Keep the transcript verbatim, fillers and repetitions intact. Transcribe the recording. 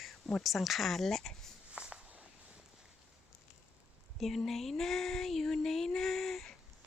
หมดสังขารและ อยู่ไหนนะอยู่ไหนนะ